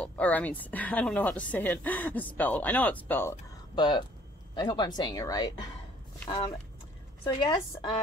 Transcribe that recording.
Or I mean, I don't know how to say it spelled. I know it's spelled, but I hope I'm saying it right. So yes,